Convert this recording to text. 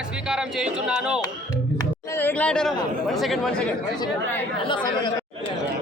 స్వీకారం చేయుచున్నాను. One second, one second, one second.